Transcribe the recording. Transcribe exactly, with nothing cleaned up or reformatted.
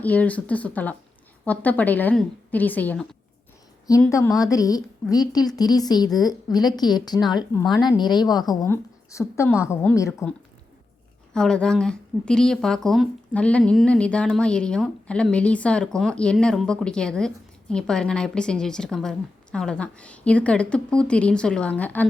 ஏழு சுற்று சுற்றலாம். ஒத்தப்படையில் திரி செய்யணும். இந்த மாதிரி வீட்டில் திரி செய்து விளக்கு ஏற்றினால் மன நிறைவாகவும் சுத்தமாகவும் இருக்கும். அவ்வளோதாங்க. திரியை பார்க்கவும் நல்லா நின்று நிதானமாக எரியும், நல்லா மெலிசாக இருக்கும், எண்ணெய் ரொம்ப குடிக்காது. இங்கே பாருங்கள், நான் எப்படி செஞ்சு வச்சுருக்கேன் பாருங்கள். அவ்வளோதான். இதுக்கு அடுத்து பூத்திரின்னு சொல்லுவாங்க. அந்த.